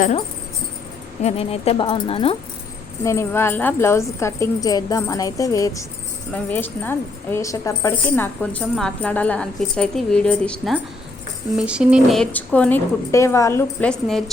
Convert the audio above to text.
ఇక నేనైతే బాగున్నాను. నేను ఇవాళ బ్లౌజ్ కటింగ్ చేద్దాం అని అయితే వేసేటప్పటికి నాకు కొంచెం మాట్లాడాలని అనిపించి అయితే వీడియో తీసిన. మిషన్ని నేర్చుకొని కుట్టే వాళ్ళు ప్లస్.